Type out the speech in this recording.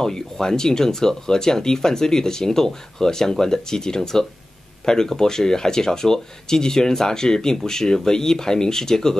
育、环境政策和降低犯罪率的行动和相关的积极政策。派瑞克博士还介绍说，《经济学人》杂志并不是唯一排名世界各个。